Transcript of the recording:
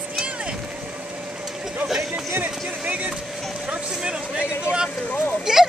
Go, Megan, get it, Megan. Sharks and minnows, Megan, go after it. Get